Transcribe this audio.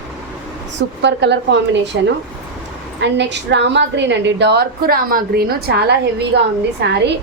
Super colour combination. And next Rama green అండి, dark Rama green, చాలా హెవీగా ఉంది శారీ.